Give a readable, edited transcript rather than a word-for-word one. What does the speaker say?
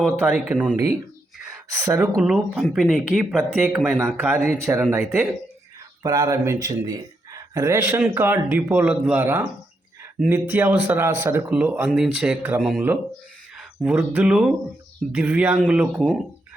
తారీఖు నుండి సరుకులు పంపిణీకి ప్రత్యేకమైన కార్యాచరణ అయితే ప్రారంభించింది. రేషన్ కార్డ్ డిపోల ద్వారా నిత్యావసర సరుకులు అందించే క్రమంలో వృద్ధులు, దివ్యాంగులకు.